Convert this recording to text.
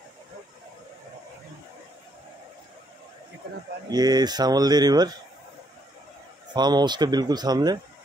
ये सांवल्दे river farm house के बिल्कुल सामने।